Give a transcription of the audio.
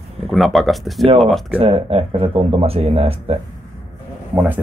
Niin kuin napakasti siitä lavasta. Se, ehkä se tuntuma siinä ja sitten monesti.